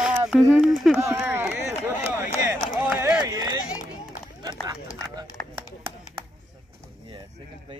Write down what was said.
Oh, there he is. Oh, yeah. Oh, there he is. Yeah, second place.